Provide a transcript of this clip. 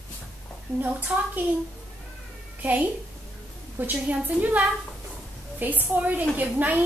No talking. Okay? Put your hands on your lap, face forward, and give nice.